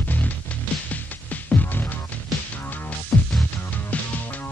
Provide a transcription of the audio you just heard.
(no speech)